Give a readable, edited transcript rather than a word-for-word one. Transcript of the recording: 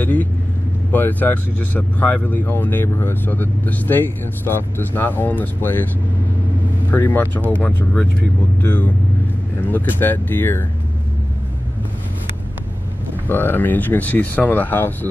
City, but it's actually just a privately owned neighborhood. So the state and stuff does not own this place. Pretty much a whole bunch of rich people do. And look at that deer. But I mean, as you can see, some of the houses.